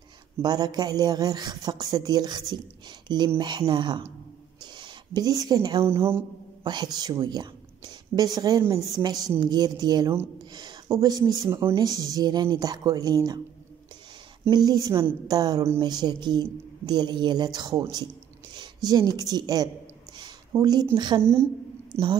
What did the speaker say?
بركة عليها غير فقسه ديال أختي اللي محناها. بديت كنعاونهم واحد شوية باش غير ما نسمعش النقير ديالهم وباش ما يسمعوناش الجيران يضحكوا علينا. مليت من الدار والمشاكل ديال عيالات خوتي، جاني اكتئاب، وليت نخمم. نهار.